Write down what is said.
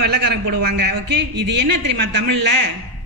வெள்ளைக்காரங்க போடுவாங்க. ஓகே, இது என்ன தெரியுமா தமிழ்ல?